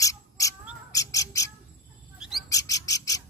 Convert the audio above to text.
Allah, urang kampung pada hati.